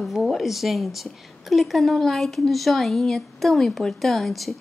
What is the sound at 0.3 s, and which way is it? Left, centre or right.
A woman's voice, centre.